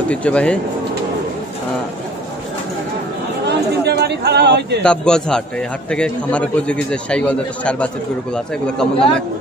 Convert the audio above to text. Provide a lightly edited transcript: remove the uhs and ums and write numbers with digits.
ঐতিহ্যবাহী আফতাবগঞ্জ হাট। এই হাট থেকে খামার উপযোগী যে সাইওয়াল জাতের সার বাছুর গরুগুলো আছে, এগুলো কেমন দামে